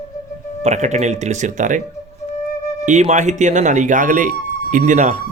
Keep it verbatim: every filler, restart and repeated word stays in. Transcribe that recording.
ಪ್ರಕಟಣೆಯಲ್ಲಿ ತಿಳಿಸಿರ್ತಾರೆ. ಈ ಮಾಹಿತಿಯನ್ನು ನಾನು ಈಗಾಗಲೇ ಇಂದಿನ.